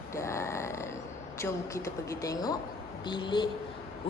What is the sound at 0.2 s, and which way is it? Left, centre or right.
Grunt, centre.